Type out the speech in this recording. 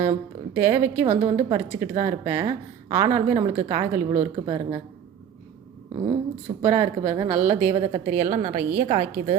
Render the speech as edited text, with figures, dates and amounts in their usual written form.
தேவைக்கு வந்து வந்து பறிச்சுக்கிட்டு தான் இருப்பேன். ஆனாலுமே நம்மளுக்கு காய்கள் இவ்வளோ இருக்குது பாருங்கள். சூப்பராக இருக்குது பாருங்கள். நல்ல தேவதை கத்திரி எல்லாம் நிறைய காய்க்குது.